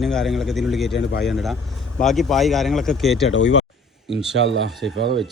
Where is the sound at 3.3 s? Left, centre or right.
Left.